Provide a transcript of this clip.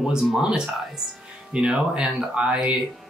Was monetized, you know, and I